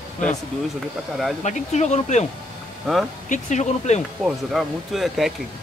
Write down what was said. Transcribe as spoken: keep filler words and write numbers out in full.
P S dois, joguei pra caralho. Mas o que que tu jogou no Play um? Hã? O que que você jogou no Play um? Pô, jogava muito é, Tekken.